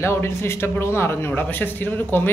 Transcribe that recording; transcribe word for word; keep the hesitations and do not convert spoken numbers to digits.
ഓഡിയൻസിനും ഇഷ്ടപ്പെടുമെന്ന് അറിഞ്ഞുകൂടാ. പക്ഷേ സ്റ്റിൽ ഒരു കൊമേ.